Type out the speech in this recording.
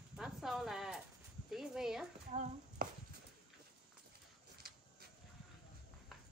Bát sau là tí về á. Ờ.